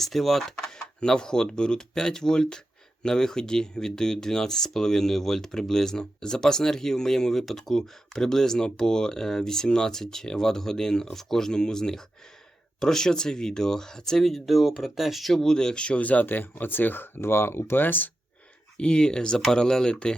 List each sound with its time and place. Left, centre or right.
0.0 s speech: centre
0.6 s speech: centre; by 18.1 s left
18.8 s speech: centre